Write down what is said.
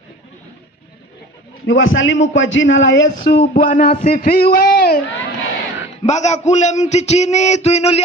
Niwasalimu kwa jina la Yesu. Bwana asifiwe. Mpaka kule mti chini tuinulie.